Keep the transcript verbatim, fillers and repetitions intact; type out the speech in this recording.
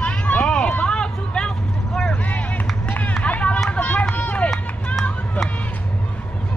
Oh. Ball two bounces for Curry. I thought it was a perfect pitch.